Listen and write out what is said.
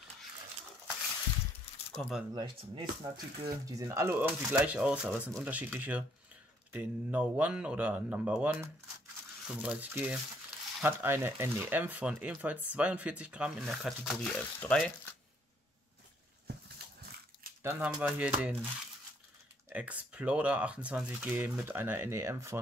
Kommen wir gleich zum nächsten Artikel. Die sehen alle irgendwie gleich aus, aber es sind unterschiedliche. Den No One oder Number One 35G hat eine NEM von ebenfalls 42 Gramm in der Kategorie F3. Dann haben wir hier den Exploder 28G mit einer NEM von